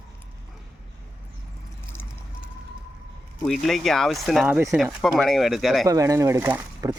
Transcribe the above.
വീട്ടിലേക്ക് ആവശ്യത്തിന് എപ്പം വേണമെങ്കിലും എടുക്കാം അല്ലേ? എപ്പോൾ വേണമെങ്കിലും എടുക്കാം.